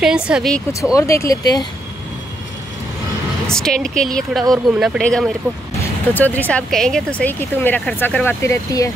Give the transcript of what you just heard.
Friends अभी कुछ और देख लेते हैं, स्टैंड के लिए थोड़ा और घूमना पड़ेगा मेरे को। तो चौधरी साहब कहेंगे तो सही कि तू मेरा खर्चा करवाती रहती है।